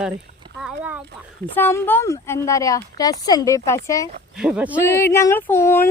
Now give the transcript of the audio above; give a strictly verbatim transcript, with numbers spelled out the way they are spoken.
സംഭവം എന്താ പറയാ, രസമുണ്ട്. പക്ഷേ ഞങ്ങൾ ഫോൺ.